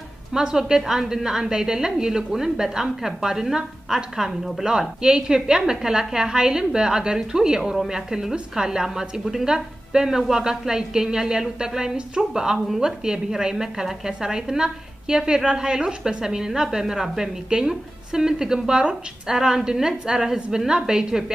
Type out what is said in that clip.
ማስወገድ አንድና አንድ አይደለም፣ ይልቁንም በጣም ከባድና አድካሚ ነው ብለዋል። የኢትዮጵያ መከላከያ ኃይልም በአገሪቱ የኦሮሚያ ክልል ውስጥ ካለ አማጺ ቡድን ጋር በመዋጋት ላይ ይገኛል ያሉት ጠቅላይ ሚኒስትሩ፣ በአሁኑ ወቅት የብሔራዊ መከላከያ ሰራዊትና የፌዴራል ኃይሎች በሰሜንና በምዕራብ በሚገኙ 8 ግንባሮች ጸረ አንድነት፣ ጸረ ሕዝብና በኢትዮጵያ